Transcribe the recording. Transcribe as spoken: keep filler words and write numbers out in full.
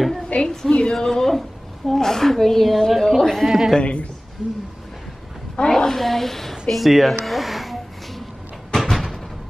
Thank you. So happy for you. Congrats. Thanks. All right, you guys. Thank See ya. you.